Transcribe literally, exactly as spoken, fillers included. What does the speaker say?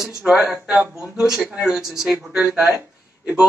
রয়ের একটা বন্ধু সেখানে রয়েছে সেই হোটেলটায় এবং।